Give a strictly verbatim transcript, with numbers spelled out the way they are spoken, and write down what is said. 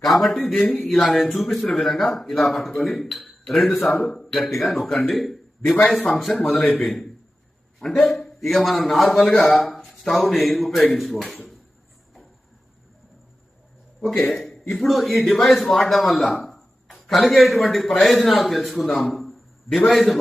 కాబట్టి దీన్ని ఇలా నేను చూపిస్తున్న విధంగా ఇలా పట్టుకొని రెండు సార్లు గట్టిగా నొక్కండి. Device function మొదలైపోయింది. అంటే ఇక మనం నార్మల్ గా స్టవ్ ని ఉపయోగించుకోవచ్చు. ఓకే, ఇప్పుడు ఈ డివైస్ వాడడం వల్ల కలిగేటువంటి ప్రయోజనాలు తెలుసుకుందాం. డివైస్.